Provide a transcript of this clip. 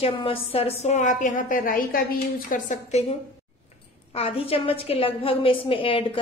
चम्मच सरसों, आप यहाँ पर राई का भी यूज कर सकते हैं। आधी चम्मच के लगभग मैं इसमें ऐड कर।